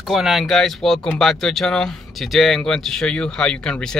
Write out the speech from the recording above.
Going on, guys? Welcome back to the channel. Today I'm going to show you how you can reset